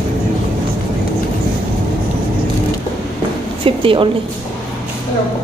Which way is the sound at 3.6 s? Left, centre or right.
Right.